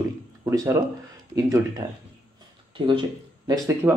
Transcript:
ଓଡ଼ିଶାର ଇଞ୍ଜୁଡ଼ିଠାରେ। ଠିକ୍ ଅଛି, ନେକ୍ସଟ ଦେଖିବା।